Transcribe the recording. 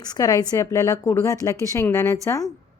Mix करायचं आहे आपल्याला कूट घातला की शेंगदाण्याचा.